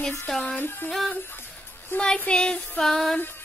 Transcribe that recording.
Is done. Life is fun.